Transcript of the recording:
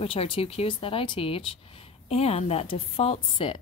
Which are two cues that I teach, and that default sit.